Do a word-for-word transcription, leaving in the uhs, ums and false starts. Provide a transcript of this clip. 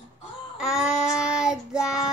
עד.